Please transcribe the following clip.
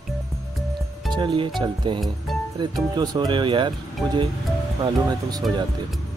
चलिए चलते हैं। अरे तुम क्यों सो रहे हो यार, मुझे मालूम है तुम सो जाते हो।